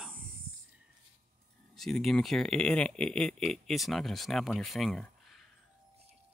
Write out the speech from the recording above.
See the gimmick here? It's not going to snap on your finger.